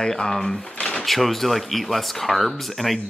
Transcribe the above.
I chose to like eat less carbs, and I